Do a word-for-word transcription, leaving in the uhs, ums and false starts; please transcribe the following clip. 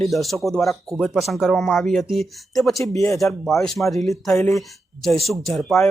દર્શકો દ્વારા ખૂબ જ પસંદ કરવામાં આવી હતી. તે પછી બે હજાર બાવીસમાં રિલીઝ થયેલી જયસુખ ઝડપાયો.